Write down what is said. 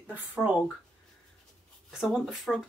The frog, because I want the frog.